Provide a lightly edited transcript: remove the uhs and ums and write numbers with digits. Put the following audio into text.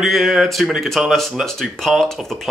Yeah, 2-minute guitar lesson. Let's do part of the